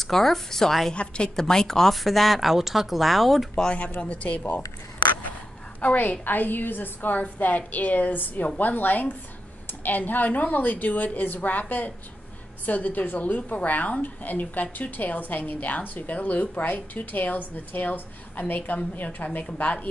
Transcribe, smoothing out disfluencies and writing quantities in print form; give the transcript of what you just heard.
Scarf, so I have to take the mic off for that. I will talk loud while I have it on the table. All right, I use a scarf that is, one length, and how I normally do it is wrap it so that there's a loop around, and you've got two tails hanging down, so you've got a loop, right? Two tails, and the tails, I make them, try to make them about